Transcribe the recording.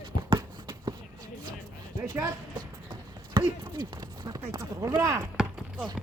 Nice shot. Ay! Uy, patay ka. Wala.